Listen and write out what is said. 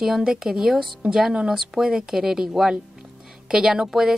De que Dios ya no nos puede querer igual, que ya no puede.